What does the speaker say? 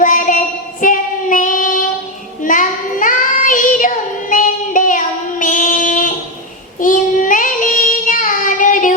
വരച്ചെന്നേ നന്നായിരുന്നെന്റെ അമ്മേ. ഇന്നലെ ഞാനൊരു.